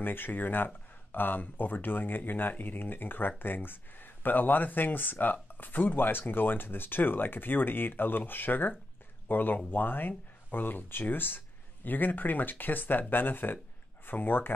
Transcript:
Make sure you're not overdoing it, you're not eating the incorrect things. But a lot of things food-wise can go into this too. Like if you were to eat a little sugar or a little wine or a little juice, you're going to pretty much kiss that benefit from workout.